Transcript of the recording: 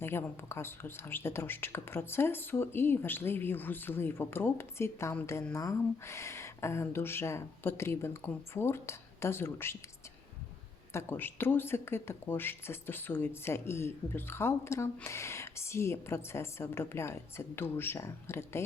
Я вам показую завжди трошечки процесу і важливі вузли в обробці, там, де нам дуже потрібен комфорт та зручність. Також трусики, також це стосується і бюстгальтера. Всі процеси обробляються дуже ретельно.